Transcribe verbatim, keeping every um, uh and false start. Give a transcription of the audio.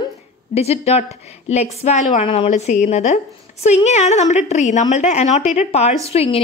Digit dot lex value ആണ് നമ്മൾ ചെയ്യുന്നത്. സോ ഇങ്ങനെയാണ് നമ്മുടെ ട്രീ, നമ്മളുടെ annotated parse tree ഇങ്ങനെ.